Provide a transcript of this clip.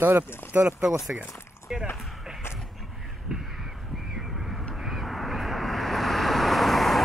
Todos los pegos se quedan.